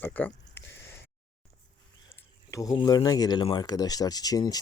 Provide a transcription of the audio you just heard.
Mutlaka. Tohumlarına gelelim arkadaşlar. Çiçeğin